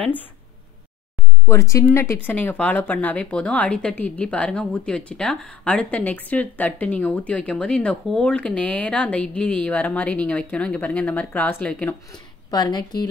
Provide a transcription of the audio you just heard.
Friends, ஒரு சின்ன டிப்ஸை நீங்கள் ஃபாலோ பண்ணாவே போதும். அடித்தட்டு இட்லி பாருங்கள் ஊற்றி வச்சுட்டேன். அடுத்த நெக்ஸ்ட்டு தட்டு நீங்கள் ஊற்றி வைக்கும்போது இந்த ஹோலுக்கு நேராக அந்த இட்லி வர மாதிரி நீங்கள் வைக்கணும். இங்கே பாருங்கள், இந்த மாதிரி கிராஸில் வைக்கணும். பாருங்கள், கீழே.